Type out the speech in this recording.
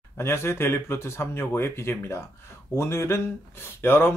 안녕하세요. 데일리플로트 365의 BJ입니다. 오늘은 여러분.